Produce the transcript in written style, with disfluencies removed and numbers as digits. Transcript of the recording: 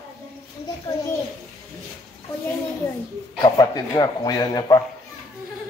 Hindi, kuya. Kuya niya yun. Kapatid nga, kuya niya pa.